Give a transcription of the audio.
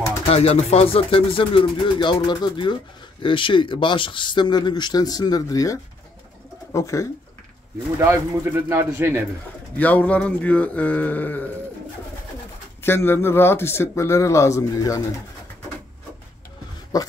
Ha, yani fazla temizlemiyorum diyor. Yavrularda diyor şey, bağışıklık sistemlerini güçlensinler diye. Okey. Jonge duiven moeten het naar de zin hebben. Yavruların diyor kendilerini rahat hissetmeleri lazım diyor yani. Bak.